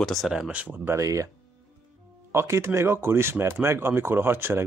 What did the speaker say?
Szerelmes volt beléje. Akit még akkor ismert meg, amikor a hadsereg.